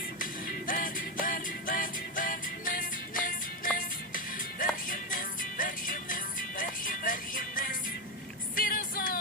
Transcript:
Вверх, вверх, вверх, вверх, вниз, вниз, вниз. Вверх і вниз, вверх і вниз, вверх і вверх і вниз. Всі разом.